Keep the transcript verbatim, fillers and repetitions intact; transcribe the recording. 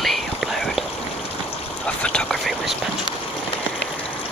Upload of Photography Whisper.